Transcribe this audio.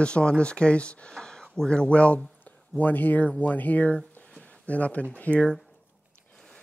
This on this case, we're going to weld one here, one here, then up in here.